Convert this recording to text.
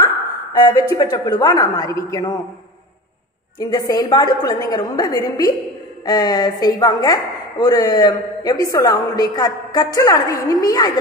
வெற்றி பெற்ற குழுவா நாம் அறிவிக்கணும். இந்த செயல்பாடு குழந்தைங்க ரொம்ப விரும்பி செய்வாங்க. ஒரு எப்படி சொல்ல, அவங்களுடைய கற்றலானது இனிமையா.